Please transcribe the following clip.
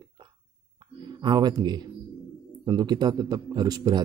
awet nggih. Tentu kita tetap harus berhati.